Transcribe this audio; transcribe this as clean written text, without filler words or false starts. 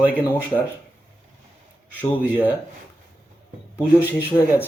সবাইকে নমস্কার, শুভ বিজয়া। পুজো শেষ হয়ে গেছে।